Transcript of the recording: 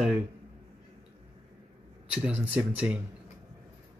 So 2017.